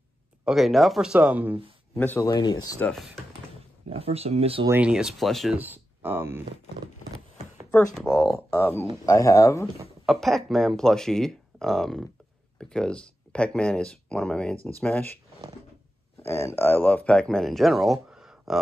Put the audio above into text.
Okay, now for some miscellaneous stuff. Now for some miscellaneous plushes. First of all, I have a Pac-Man plushie, because Pac-Man is one of my mains in Smash, and I love Pac-Man in general.